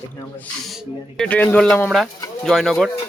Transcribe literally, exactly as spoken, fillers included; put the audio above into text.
Train ধরলাম আমরা জয়নগর।